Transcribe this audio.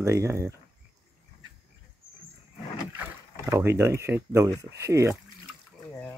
Daí já era. O rio da enchente dois, cheia.